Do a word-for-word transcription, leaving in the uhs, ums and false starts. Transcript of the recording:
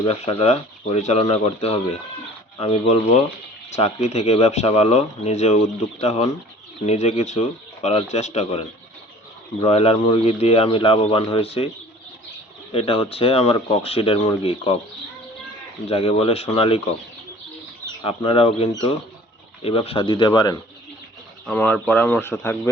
ব্যবসাটা পরিচালনা করতে হবে। আমি বলবো, চাকরি থেকে ব্যবসা ভালো। নিজে উদ্যোক্তা হন, নিজে কিছু করার চেষ্টা করেন। ব্রয়লার মুরগি দিয়ে আমি লাভবান হয়েছি। এটা হচ্ছে আমার ককশিটের মুরগি, কক, যাকে বলে সোনালি কক। আপনারাও কিন্তু এই ব্যবসা দিতে পারেন। আমার পরামর্শ থাকবে।